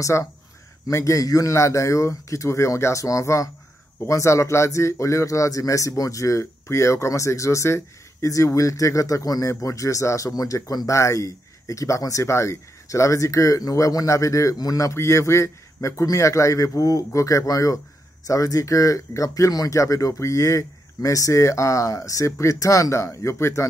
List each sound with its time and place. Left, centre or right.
0.0 s speech: left